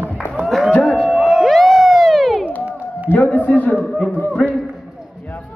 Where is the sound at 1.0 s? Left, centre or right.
Centre.